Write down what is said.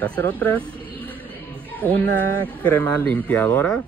03. Una crema limpiadora.